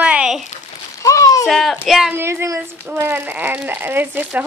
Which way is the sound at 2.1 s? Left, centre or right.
Right.